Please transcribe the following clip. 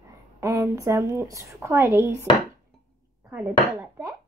And it's quite easy. Kind of go like that.